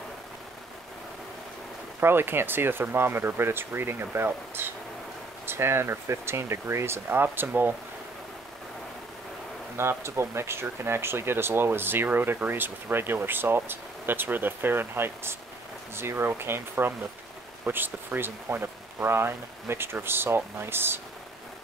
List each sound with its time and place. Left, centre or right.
2.0 s speech: right
7.1 s speech: right
9.8 s speech: right